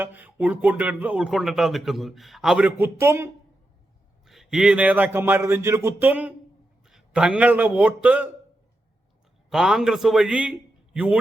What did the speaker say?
ഉൾക്കൊണ്ടിട്ടാണ് നിൽക്കുന്നത്. അവർ കുത്തും, ഈ നേതാക്കന്മാരുടെ നെഞ്ചിൽ കുത്തും. തങ്ങളുടെ വോട്ട് കോൺഗ്രസ് വഴി.